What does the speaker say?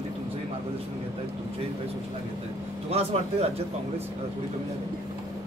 तुमचंही मार्गदर्शन घेत आहेत, तुमच्याही काही सूचना घेत आहेत. तुम्हाला असं वाटतं राज्यात काँग्रेस थोडी कमी झाली?